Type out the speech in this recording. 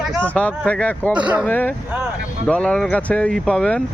সব থেকে কম দামে ডলারের কাছে ই পাবেন।